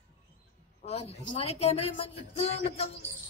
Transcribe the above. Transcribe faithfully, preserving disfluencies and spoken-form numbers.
और हमारे कैमरे मैन इतना मतलब।